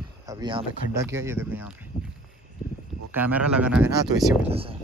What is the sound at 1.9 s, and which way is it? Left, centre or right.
Walk, left.